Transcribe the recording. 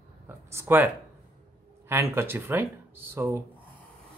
Square handkerchief, right? So